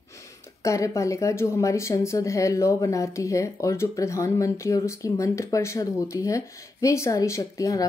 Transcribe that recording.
कार्यपालिका जो हमारी संसद है, लॉ बनाती है, और जो प्रधानमंत्री और उसकी मंत्रिपरिषद होती है, वे सारी शक्तियां।